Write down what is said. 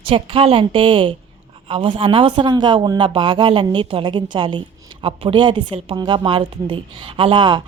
చెక్కాలంటే అనవసరంగా ఉన్న భాగాలన్నీ తొలగించాలి. అప్పుడే అది శిల్పంగా మారుతుంది. అలా.